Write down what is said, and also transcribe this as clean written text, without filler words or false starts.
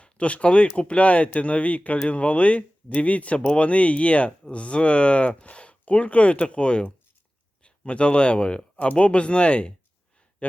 Тож, коли купляєте нові колінвали, дивіться, бо вони є з кулькою такою металевою або без неї.